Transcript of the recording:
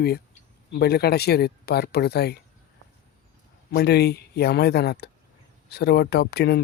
बैलगाडा शर्यत पार पडत आहे. मंडळी, या मैदानात सर्व टॉपचे नंदी.